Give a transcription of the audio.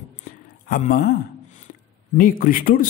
అమ్మా, నీ కృష్ణుడు.